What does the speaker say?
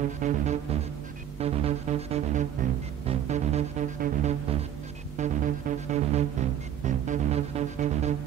(no speech)